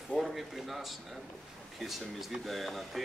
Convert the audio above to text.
Reformi pri nas, ne, ki se mi zdi, da je ena tema.